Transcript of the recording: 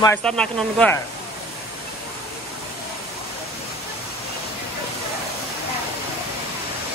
Mike, stop knocking on the glass.